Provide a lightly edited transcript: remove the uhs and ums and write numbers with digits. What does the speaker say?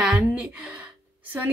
Anni. Sono